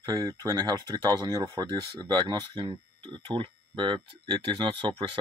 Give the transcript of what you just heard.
Pay 2,500, 3,000 euro for this diagnostic tool, but it is not so precise.